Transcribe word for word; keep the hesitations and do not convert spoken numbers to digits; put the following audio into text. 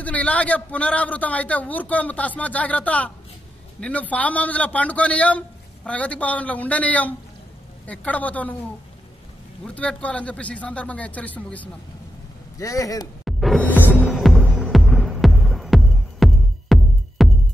ఇలాగే పునరావృతం అయితే ఊరుకోము, తస్మా జాగ్రత్త. నిన్ను ఫామ్ హౌస్లో పండుకోనీయం, ప్రగతి భవన్లో ఉండనీయం, ఎక్కడ పోతావు నువ్వు గుర్తుపెట్టుకోవాలని చెప్పేసి ఈ సందర్భంగా హెచ్చరిస్తూ ముగిస్తున్నాం. జై హింద్.